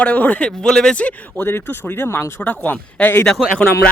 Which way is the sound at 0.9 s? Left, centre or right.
Left.